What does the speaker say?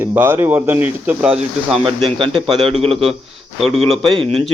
భారీ వరద నీటితో ప్రాజెక్టు సామర్థ్యం కంటే 10 అడుగులపై నుంచి.